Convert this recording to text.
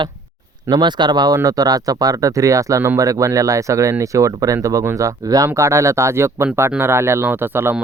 नमस्कार भावांनो, तर आजचा पार्ट 3 असला नंबर 1 बनलेला आहे. सगळ्यांनी शेवटपर्यंत बघून जा. व्यायाम काढायला तर आज एक पण पार्टनर आलेला नव्हता. चला.